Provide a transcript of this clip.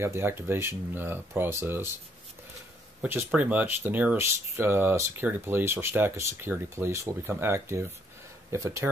Have the activation process, which is pretty much the nearest security police or stack of security police will become active if a